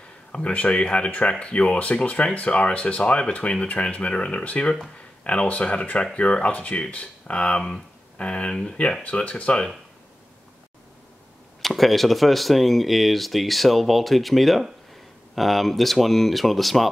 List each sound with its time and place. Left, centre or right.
0.3 s speech: left
4.9 s a sound: left
5.5 s speech: left
11.6 s speech: centre